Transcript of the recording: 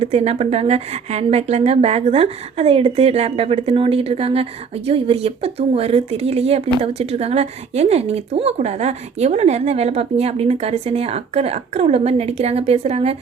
எடுத்து என்ன பண்ணுறாங்க, ஹேண்ட்பேக்லங்க பேகு தான், அதை எடுத்து லேப்டாப் எடுத்து நோண்டிக்கிட்டு இருக்காங்க. ஐயோ இவர் எப்போ தூங்குவார் தெரியலையே அப்படின்னு தவிச்சிட்டு இருக்காங்களா. ஏங்க நீங்கள் தூங்கக்கூடாதா, எவ்வளோ நேரம் தான் வேலை பார்ப்பீங்க அப்படின்னு கரிசனையாக அக்கறை உள்ள மாதிரி நடிக்கிறாங்க, பேசுகிறாங்க.